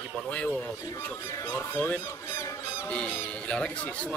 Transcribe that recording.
Equipo nuevo, con mucho jugador joven y la verdad que sí, suma.